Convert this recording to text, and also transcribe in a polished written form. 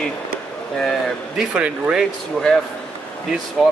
Different rates you have this.